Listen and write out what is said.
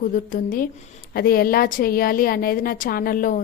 కుదురుతుంది. అది ఎలా చేయాలి అనేది నా ఛానల్లో.